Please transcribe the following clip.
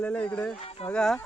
आलेलं आहे इकडे बघा.